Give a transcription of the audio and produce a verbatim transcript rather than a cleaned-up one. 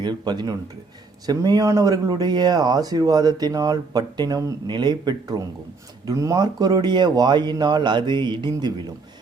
பதினொன்று. செம்மையானவர்களுடைய ஆசீர்வாதத்தினால் பட்டணம் நிலைபெற்றோங்கும், துன்மார்க்கருடைய வாயினால் அது இடிந்து விழும்.